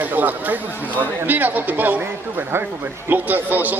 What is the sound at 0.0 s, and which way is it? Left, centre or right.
Speech, right.